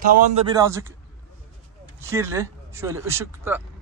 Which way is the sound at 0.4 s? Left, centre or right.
Centre.